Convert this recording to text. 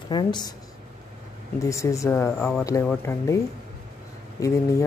Friends, this is our layout అండి. ఇది near.